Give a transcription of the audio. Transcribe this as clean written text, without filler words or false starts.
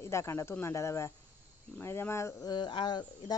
ഇതാക്കണ്ട, തിന്നണ്ടതവ. നമ്മ.